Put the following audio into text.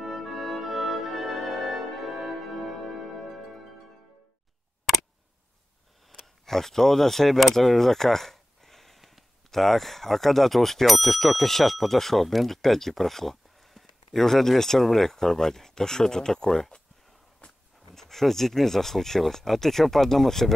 А что у нас, ребята, в рюкзаках? Так, а когда ты успел? Ты ж только сейчас подошел, минут 5 не прошло. И уже 200 рублей в кармане. Да что это такое? Что с детьми-то случилось? А ты что по одному собираешь?